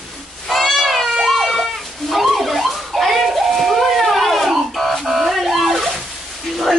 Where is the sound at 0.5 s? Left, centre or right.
Centre.